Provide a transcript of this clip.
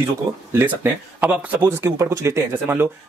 चीजों को ले सकते हैं। अब आप सपोज इसके ऊपर कुछ लेते हैं, जैसे मान लो।